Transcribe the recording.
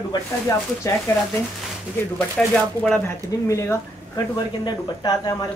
दुपट्टा भी आपको चेक कराते हैं, ठीक है। दुपट्टा भी आपको बड़ा बेहतरीन मिलेगा, कट वर्क के अंदर दुपट्टा आता है हमारे।